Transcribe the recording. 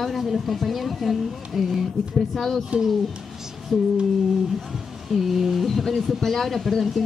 De los compañeros que han expresado su palabra, perdón, estoy.